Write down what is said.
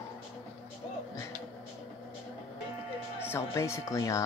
So basically,